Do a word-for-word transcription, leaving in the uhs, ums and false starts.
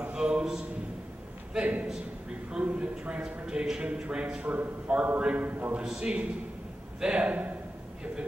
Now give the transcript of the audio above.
Those things, recruitment, transportation, transfer, harboring, or receipt, then if it